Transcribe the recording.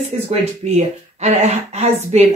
Is going to be, and it has been.